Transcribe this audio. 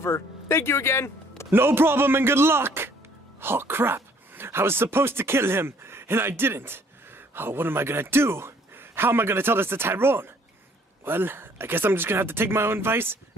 Thank you again. No problem and good luck. Oh crap. I was supposed to kill him and I didn't. Oh, what am I gonna do? How am I gonna tell this to Tyrone? Well, I guess I'm just gonna have to take my own advice.